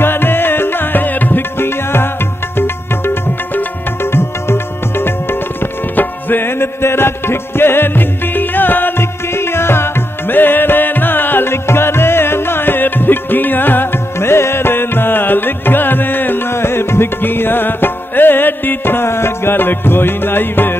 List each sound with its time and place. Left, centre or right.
0.0 s music: left
1.6 s music: left
4.0 s music: left